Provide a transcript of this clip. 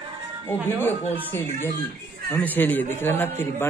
ओह् video call स्हेलियै दी। में स्हेलियै दिक्खी लैना फिर।